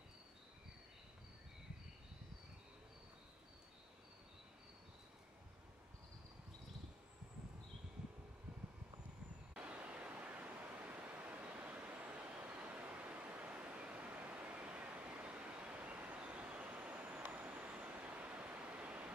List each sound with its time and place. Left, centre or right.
9.6 s waves: right
11.7 s vehicle: right
12.2 s a sound: right
16.8 s vehicle: right